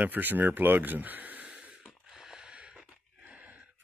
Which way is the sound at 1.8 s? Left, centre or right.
Centre.